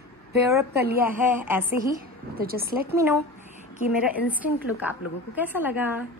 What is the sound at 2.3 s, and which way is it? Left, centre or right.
Speech, right.